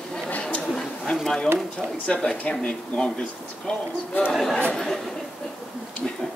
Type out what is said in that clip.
I'm my own, except I can't make long distance calls.